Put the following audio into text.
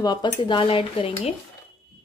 वापस से दाल ऐड करेंगे।